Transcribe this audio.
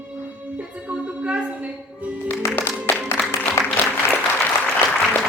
याचं कौतुक का असू नये?